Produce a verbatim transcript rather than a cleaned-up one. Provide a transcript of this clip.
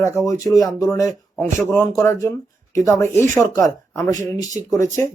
রাখা হয়েছিল ওই আন্দোলনে অংশগ্রহণ করার জন্য। কিন্তু আমরা এই সরকার আমরা সেটা নিশ্চিত করেছে।